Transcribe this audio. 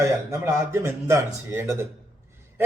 നമ്മൾ ആദ്യം എന്താണ് ചെയ്യേണ്ടത്?